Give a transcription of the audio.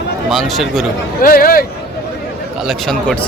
মাংসের গরু কালেকশন করছে।